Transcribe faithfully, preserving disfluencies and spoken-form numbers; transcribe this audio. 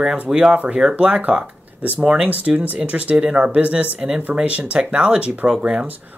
We offer here at Blackhawk. This morning, students interested in our business and information technology programs